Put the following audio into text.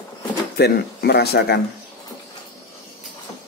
Ben merasakan.